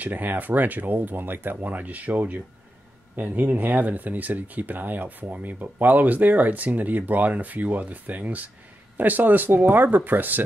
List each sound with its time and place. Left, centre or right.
0.0 s speech: right